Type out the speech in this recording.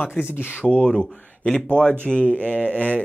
Uma crise de choro, ele pode